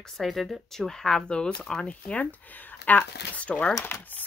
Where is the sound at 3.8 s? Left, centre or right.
Left.